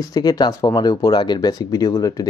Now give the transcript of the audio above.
থেকে ট্রান্সফরমারের উপর আগের বেসিক ভিডিওগুলো একটু।